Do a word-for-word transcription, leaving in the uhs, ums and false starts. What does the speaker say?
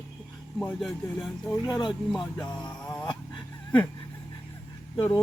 मजा केल्या संसाराची माझ्या. तर.